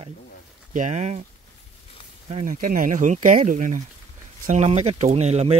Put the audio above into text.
Dạ. Đây nè, cái này nó hưởng ké được này nè. Sang năm mấy cái trụ này là mê.